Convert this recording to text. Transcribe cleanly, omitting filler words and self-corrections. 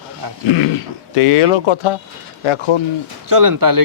তো এই এলো কথা। এখন চলেন তাহলে।